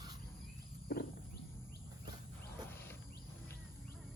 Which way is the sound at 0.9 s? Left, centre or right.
Left.